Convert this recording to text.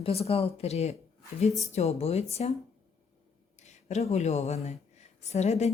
Бюстгальтері відстьобуються, регульовані. Всередині.